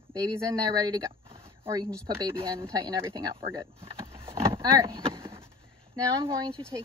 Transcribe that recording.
Baby's in there ready to go. Or you can just put baby in and tighten everything up. We're good. All right. Now I'm going to take